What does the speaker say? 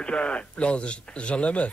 No, there's a limit.